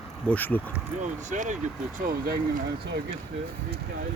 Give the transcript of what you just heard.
Boşluk. Yok, dışarı gitti. Çoğu zengin, hani çoğu gitti. Bir iki aile.